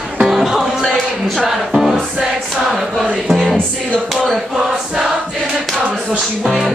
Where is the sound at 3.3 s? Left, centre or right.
Centre.